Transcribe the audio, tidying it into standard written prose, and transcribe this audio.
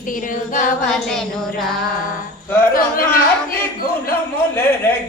తిరుగవలెనురా. కరుణాది గుణములెరగి.